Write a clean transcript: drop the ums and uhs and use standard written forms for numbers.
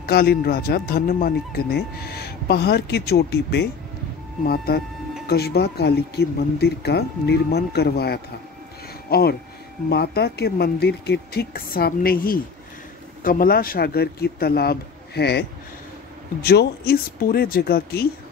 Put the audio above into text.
कालीन राजा धनमाणिक्य ने पहाड़ की चोटी पे माता कस्बा काली की मंदिर का निर्माण करवाया था और माता के मंदिर के ठीक सामने ही कमला सागर की तालाब है, जो इस पूरे जगह की।